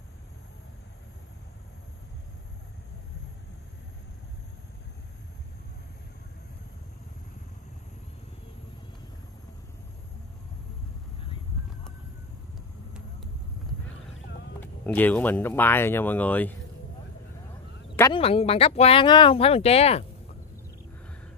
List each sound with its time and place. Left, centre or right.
15.0 s speech: centre
17.9 s speech: centre